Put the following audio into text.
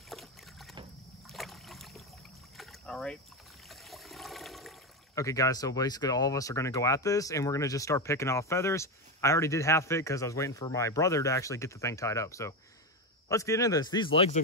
All right. Okay guys, so basically all of us are gonna go at this and we're gonna just start picking off feathers. I already did half it because I was waiting for my brother to actually get the thing tied up. So let's get into this. These legs look